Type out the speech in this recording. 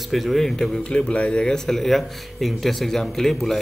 पे जो है इंटरव्यू के लिए बुलाया जाएगा या एंट्रेंस एग्जाम के लिए बुलाया।